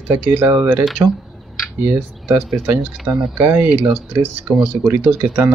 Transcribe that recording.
Está aquí del lado derecho y estas pestañas que están acá y los tres como seguritos que están.